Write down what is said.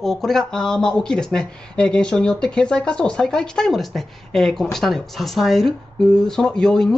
これが大きいですね。減少によって経済活動再開期待もですね、この下値を支える、その要因に。